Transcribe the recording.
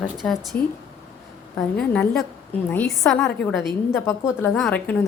அரைச்சாச்சு பாருங்கள். நல்லா நைஸாலாம் அரைக்கக்கூடாது, இந்த பக்குவத்தில் தான் அரைக்கணும்.